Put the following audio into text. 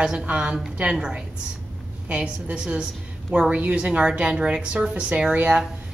Present on the dendrites. Okay, so this is where we're using our dendritic surface area.